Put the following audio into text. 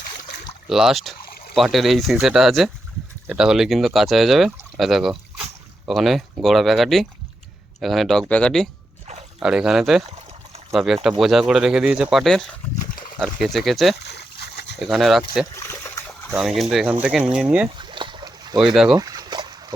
Last পাটের এই শীষেটা আছে, এটা হলে কিন্তু কাঁচা হয়ে যাবে। আর দেখো ওখানে গোড়া প্যাকাটি, এখানে ডগ প্যাকাটি, আর এখানেতে বাপি একটা বোঝা করে রেখে দিয়েছে পাটের, আর কেচে কেচে এখানে রাখছে। তো আমি কিন্তু এখান থেকে নিয়ে নিয়ে ওই দেখো।